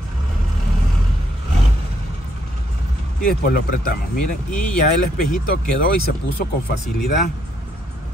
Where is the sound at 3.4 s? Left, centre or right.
Left.